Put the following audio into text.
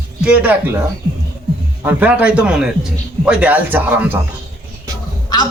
কে ডাকলো? আর বেটাই তো মনে হচ্ছে ওই দেয়ালছে হারাম জাদা।